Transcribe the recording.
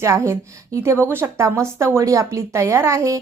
आहेत. इथे बघू शकता, मस्त वडी आपली तयार आहे.